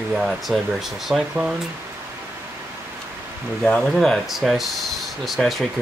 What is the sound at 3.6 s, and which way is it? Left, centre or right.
Speech, centre.